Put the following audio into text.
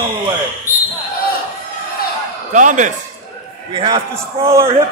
All the way. Thomas, we have to sprawl our hip.